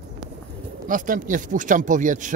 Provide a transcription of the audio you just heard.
Następnie spuszczam powietrze.